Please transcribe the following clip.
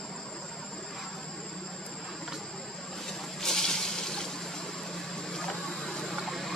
(no speech)